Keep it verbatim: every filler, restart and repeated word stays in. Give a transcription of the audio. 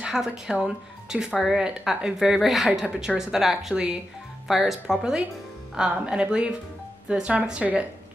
Have a kiln to fire it at a very, very high temperature so that it actually fires properly. Um, and I believe the ceramics here get